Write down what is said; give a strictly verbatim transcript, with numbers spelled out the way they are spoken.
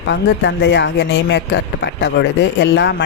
பங்கு தந்தையாக நியமிக்கப்பட்ட பொழுது எல்லா.